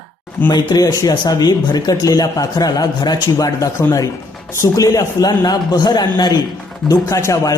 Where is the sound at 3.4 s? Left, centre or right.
Left.